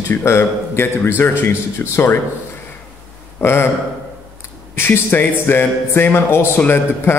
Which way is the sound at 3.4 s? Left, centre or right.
Left.